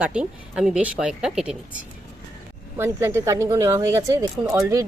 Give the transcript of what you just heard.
Cutting আমি বেশ কয়েকটা কেটে নিচ্ছি। মানি প্ল্যান্টের কাটিংও নেওয়া হয়ে গেছে। দেখুন অলরেডি।